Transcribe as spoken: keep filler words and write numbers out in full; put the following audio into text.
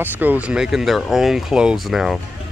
Costco's making their own clothes now.